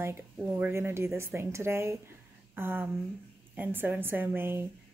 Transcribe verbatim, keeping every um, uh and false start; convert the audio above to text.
Like, well, we're gonna do this thing today, um, and so-and-so may